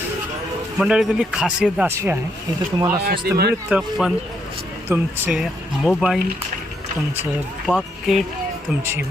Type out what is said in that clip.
मंडळीतली खासियत अशी आहे, इथं तुम्हाला स्वस्त मिळतं, पण तुमचे मोबाईल, तुमचं पॉकेट, तुमची.